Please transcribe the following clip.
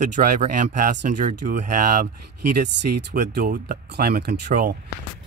The driver and passenger do have heated seats with dual climate control.